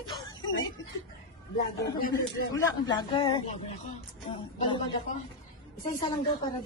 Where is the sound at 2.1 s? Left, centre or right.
Centre.